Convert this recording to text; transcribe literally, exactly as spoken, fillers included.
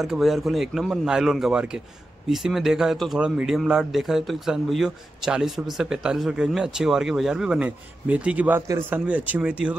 के बाजार खुले एक नंबर नायलॉन गवार के। इसी में देखा है तो थोड़ा मीडियम लाट देखा है तो किसान भाइयों चालीस रुपये से पैंतालीस रुपये रेंज में अच्छे गवार के बाजार भी बने। मेथी की बात करें किसान भाई, अच्छी मेथी हो।